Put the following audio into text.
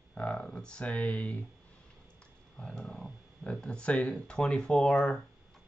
Let's say, I don't know, let's say 24.